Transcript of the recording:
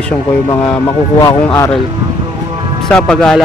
Ko yung mga makukuha kong aral sa pag-aalaga.